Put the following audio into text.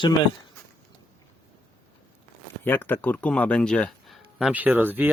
Zobaczymy, jak ta kurkuma będzie nam się rozwijać.